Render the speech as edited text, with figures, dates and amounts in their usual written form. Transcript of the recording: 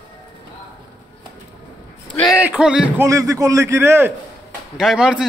এই খলিল খলিল তুই করলি কি রে? গায়ে মারছিস।